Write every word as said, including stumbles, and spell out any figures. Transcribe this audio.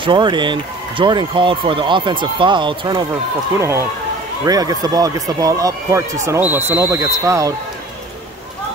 Jordan. Jordan called for the offensive foul. Turnover for Punahou. Rhea gets the ball, gets the ball up court to Sonova. Sonova gets fouled.